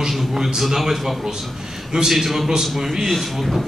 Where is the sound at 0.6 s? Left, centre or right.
Centre.